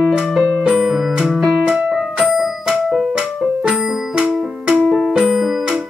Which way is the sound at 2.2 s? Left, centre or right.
Centre.